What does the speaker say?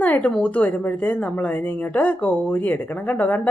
നന്നായിട്ട് മൂത്ത് വരുമ്പോഴത്തേക്കും നമ്മളതിനെ ഇങ്ങോട്ട് കോരിയെടുക്കണം. കണ്ടോ?